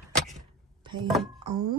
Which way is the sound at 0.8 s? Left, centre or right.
Centre.